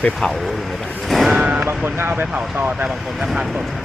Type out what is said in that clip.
ไปเผาอย่างเงี้ยป่ะ บางคนก็เอาไปเผาต่อแต่บางคนก็ทานสดครับ